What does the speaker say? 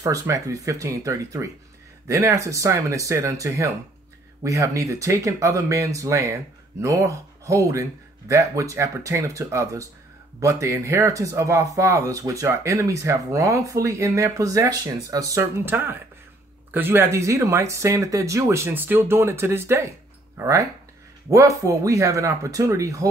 First Maccabees 15:33. Then answered Simon and said unto him, we have neither taken other men's land, nor holding that which appertaineth to others, but the inheritance of our fathers, which our enemies have wrongfully in their possessions a certain time. Because you have these Edomites saying that they're Jewish and still doing it to this day. All right? Wherefore we have an opportunity,